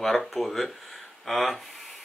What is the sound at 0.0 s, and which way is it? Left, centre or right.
Speech, centre.